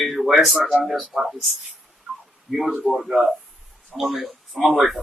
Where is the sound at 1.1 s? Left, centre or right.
Centre.